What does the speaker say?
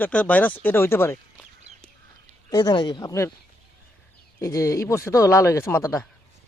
একটা ভাইরাস এটা হইতে পারে। এই দেখেন, এই যে আপনার এই যে ই পড়ছে তো লাল হয়ে গেছে মাথাটা।